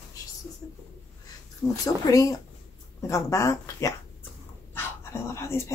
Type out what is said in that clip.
It's gonna look so pretty, like on the back. Yeah. Oh, and I love how these